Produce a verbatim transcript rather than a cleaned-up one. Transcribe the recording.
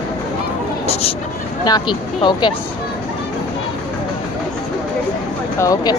Naki, focus. Focus.